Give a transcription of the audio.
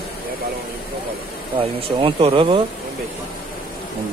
Ya balon yumshoq balon. Ha, yumshoq. 14 bu. 15.